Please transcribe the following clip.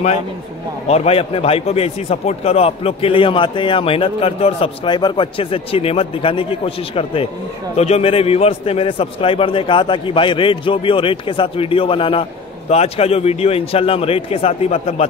और भाई अपने भाई को भी ऐसी सपोर्ट करो, आप लोग के लिए हम आते हैं यहाँ, मेहनत करते हैं और सब्सक्राइबर को अच्छे से अच्छी नेमत दिखाने की कोशिश करते हैं। तो जो मेरे व्यूवर्स थे, मेरे सब्सक्राइबर ने कहा था कि भाई रेट जो भी हो रेट के साथ वीडियो बनाना, तो आज का जो वीडियो इंशाल्लाह हम रेट के साथ ही मतलब।